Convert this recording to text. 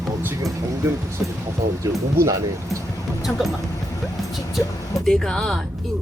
지금 방금 택시를 타서 이제 5분 안에 도착. 잠깐만. 진짜. 내가 이